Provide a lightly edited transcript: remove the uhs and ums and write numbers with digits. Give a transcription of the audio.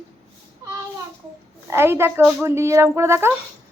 এই দেখো গুলি, এরকম করে দেখো।